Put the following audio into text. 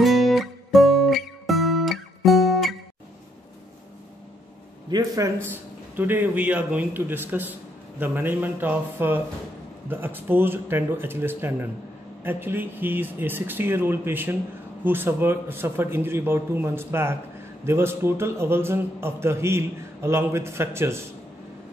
Dear friends, today we are going to discuss the management of the exposed tendo Achilles tendon. Actually, he is a 60-year-old patient who suffered injury about 2 months back. There was total avulsion of the heel along with fractures.